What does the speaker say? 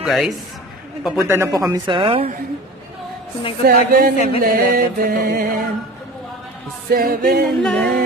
Guys, papunta na po kami sa 7-Eleven. 7-Eleven.